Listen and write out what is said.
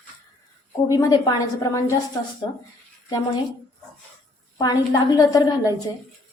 कोबीमध्ये पाण्याचं प्रमाण जास्त असतं, त्यामुळे पाणी लागलं तर घालायचं आहे.